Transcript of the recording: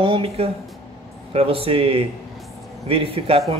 Ôhmica, para você verificar